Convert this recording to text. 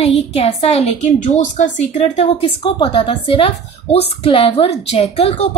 ये कैसा है, लेकिन जो उसका सीक्रेट था वो किसको पता था? सिर्फ उस क्लेवर जैकल को।